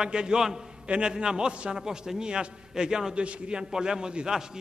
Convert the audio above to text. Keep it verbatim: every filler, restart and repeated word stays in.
Ευαγγελιών, ενεδυναμώθησαν από ασθενείας, εγένοντο ισχυροί εν πολέμω διδάσκει.